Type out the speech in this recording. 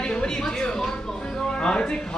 What do you do? It's like.